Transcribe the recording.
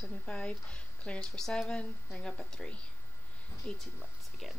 75, clearance for 7, ring up at 3. 18 months again.